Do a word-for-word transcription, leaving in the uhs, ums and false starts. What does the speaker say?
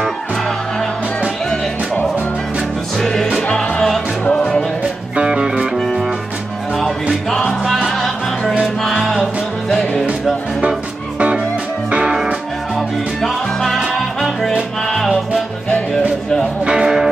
I'm the train they call the city of New Orleans. And I'll be gone five hundred miles when the day is done. And I'll be gone five hundred miles when the day is done.